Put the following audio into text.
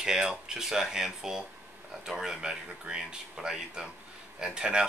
Kale, just a handful. I don't really measure the greens, but I eat them. And 10 ounces.